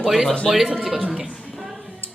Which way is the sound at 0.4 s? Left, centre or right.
Centre.